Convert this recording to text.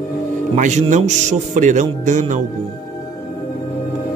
mas não sofrerão dano algum.